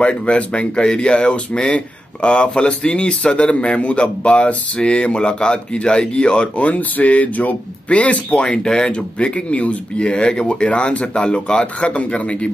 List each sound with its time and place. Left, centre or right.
0.0 s speech: left
6.6 s speech: left
8.5 s speech: centre